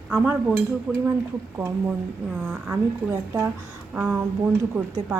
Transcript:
আমার বন্ধুর পরিমাণ খুব কম। আমি খুব একটা বন্ধু করতে।